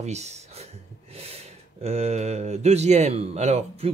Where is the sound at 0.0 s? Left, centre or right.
Right.